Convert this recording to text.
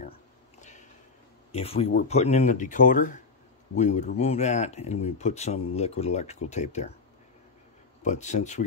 If we were putting in the decoder, we would remove that and we put some liquid electrical tape there. But since we